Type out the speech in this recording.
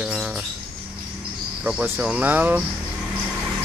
Proporsional.